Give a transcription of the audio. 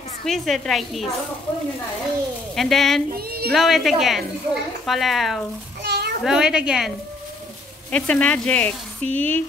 Squeeze it like this. And then blow it again. Follow. Blow it again. It's a magic. See?